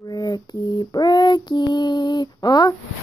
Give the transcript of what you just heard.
Bricky, Bricky. Huh?